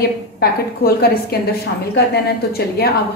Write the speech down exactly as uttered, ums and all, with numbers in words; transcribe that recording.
ये पैकेट खोलकर इसके अंदर शामिल कर देना है। तो चलिए अब।